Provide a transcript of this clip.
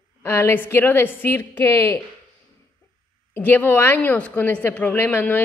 Les quiero decir que llevo años con este problema, no.